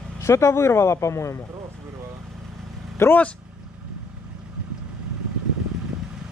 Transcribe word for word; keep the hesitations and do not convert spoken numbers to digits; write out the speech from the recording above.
Что-то вырвало, по-моему. Трос вырвало. Трос?